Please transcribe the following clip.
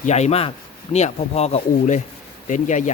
ใหญ่มากเนี่ยพอๆกับอู่เลย เต็นท์แกใหญ่